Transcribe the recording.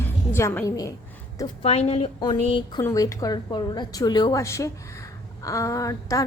জামাই মেয়ে। তো ফাইনালি অনেকক্ষণ ওয়েট করার পর ওরা চলেও আসে। আর তার